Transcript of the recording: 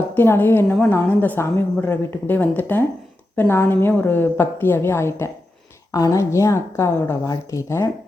பக்தினாலேயோ என்னமோ நானும் இந்த சாமி கும்பிடுற வீட்டுக்குள்ளே வந்துட்டேன். இப்போ நானுமே ஒரு பக்தியாகவே ஆயிட்டேன். ஆனால் என் அக்காவோட வாழ்க்கையில்.